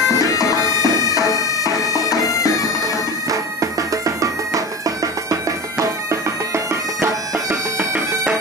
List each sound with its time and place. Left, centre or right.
0.1 s bagpipes: left
4.8 s bagpipes: right